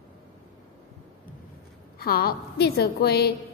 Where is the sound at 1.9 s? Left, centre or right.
Left.